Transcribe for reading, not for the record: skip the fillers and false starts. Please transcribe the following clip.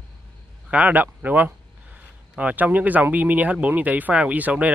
Khá là đậm đúng không? Trong những cái dòng bi mini H4 mình thấy pha của i6D.